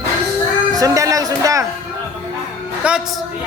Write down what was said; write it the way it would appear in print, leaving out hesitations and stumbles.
Sunda lang, sunda. Coach.